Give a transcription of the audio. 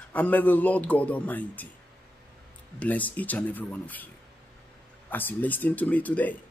And may the Lord God Almighty bless each and every one of you as you listen to me today.